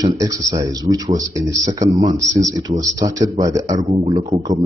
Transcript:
Exercise, which was in its second month since it was started by the Argungu local government.